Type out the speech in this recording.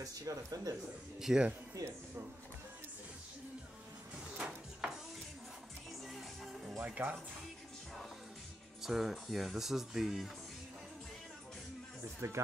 Let's check out the fenders. Yeah. Here, bro. The white guy. So yeah, this is the